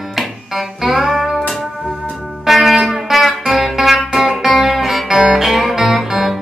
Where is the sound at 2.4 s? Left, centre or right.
Centre.